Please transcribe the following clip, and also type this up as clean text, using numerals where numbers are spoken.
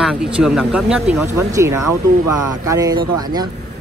Hàng thị trường đẳng cấp nhất thì nó vẫn chỉ là auto và KD thôi các bạn nhé.